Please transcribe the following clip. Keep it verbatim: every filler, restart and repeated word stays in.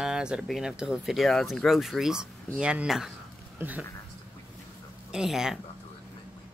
Eyes that are big enough to hold fifty dollars in groceries. Yeah, nah. Anyhow.